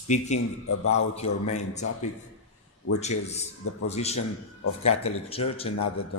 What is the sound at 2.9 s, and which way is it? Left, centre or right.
A man's voice, centre.